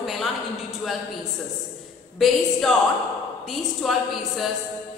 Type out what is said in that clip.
Into 12 pieces. Based on these 12 pieces,